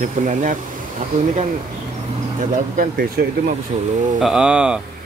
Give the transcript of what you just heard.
Sebenarnya aku ini kan jadwalku kan besok itu mau ke Solo. Heeh.